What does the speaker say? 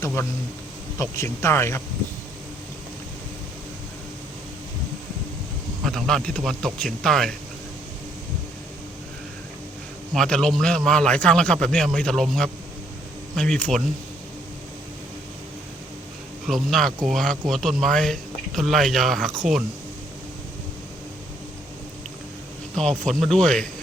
ตะวันตกเฉียงใต้ครับ มาทางด้านทิศตะวันตกเฉียงใต้ มาแต่ลมแล้วมาหลายครั้งแล้วครับ แบบนี้มีแต่ลมครับ ไม่มีฝน ลมน่ากลัวฮะกลัวต้นไม้ต้นไร่จะหักโค่น ต้องเอาฝนมาด้วย